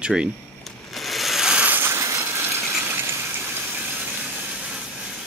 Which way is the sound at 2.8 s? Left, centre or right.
Right.